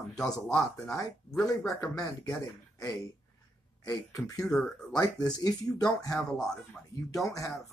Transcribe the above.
Does a lot, then I really recommend getting a computer like this if you don't have a lot of money. You don't have